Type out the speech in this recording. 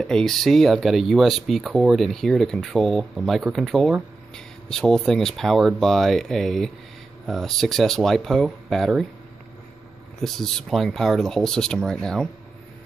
AC, I've got a USB cord in here to control the microcontroller. This whole thing is powered by a 6S LiPo battery. This is supplying power to the whole system right now.